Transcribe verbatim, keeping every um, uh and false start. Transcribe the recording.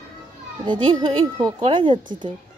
এটা দিয়ে ওই করা যাচ্ছে তো।